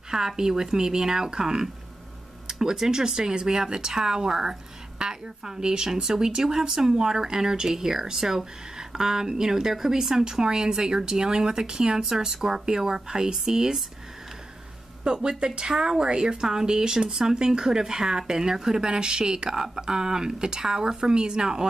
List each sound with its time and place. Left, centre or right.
0.4 s speech: centre
15.2 s speech: right